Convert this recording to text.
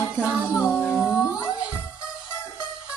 Kamu.